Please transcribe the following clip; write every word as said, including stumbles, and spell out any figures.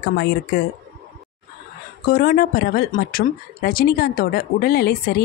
இருக்கு. கொரோனா பரவல் மற்றும் ரஜினிகாந்தோட உடல்நிலை சரி.